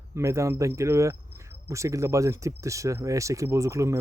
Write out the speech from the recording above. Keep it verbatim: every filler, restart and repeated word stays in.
Meydana denk geliyor ve bu şekilde bazen tip dışı veya şekil bozukluğu.